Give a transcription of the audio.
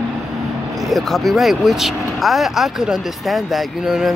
Copyright, which I could understand that, you know what I